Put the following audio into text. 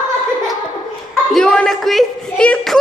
Do you wanna quit? He.